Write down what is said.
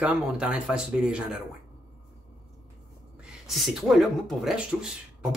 Comme on est en train de faire subir les gens de Rouyn. Si ces trois-là, moi, pour vrai, je trouve pas.